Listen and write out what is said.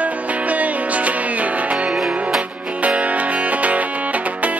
Things to do.